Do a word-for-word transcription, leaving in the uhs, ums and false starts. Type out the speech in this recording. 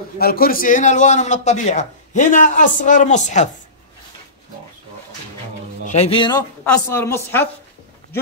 الكرسي هنا ألوانه من الطبيعة. هنا أصغر مصحف، شايفينه؟ أصغر مصحف.